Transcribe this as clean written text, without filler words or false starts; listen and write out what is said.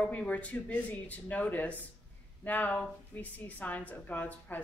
We were too busy to notice. Now we see signs of God's presence.